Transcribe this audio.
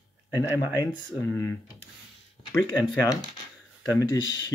Ein 1x1 Brick entfernen, damit ich